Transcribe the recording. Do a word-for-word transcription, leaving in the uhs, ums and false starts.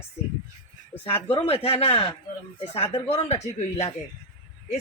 ওই ছাদ গরম হয়ে থাকে না, এই ছাদের গরমটা ঠিক হই লাগে।